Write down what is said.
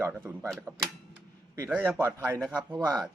อดกระสุนไปแล้วก็ปิด ปิดแล้วก็ยังปลอดภัยนะครับ เพราะว่า